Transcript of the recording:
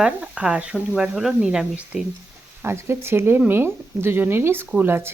আর শনিবার হলো নিরামিষ দিন। আজকে ছেলে মেয়ে দুজনেরই স্কুল আছে।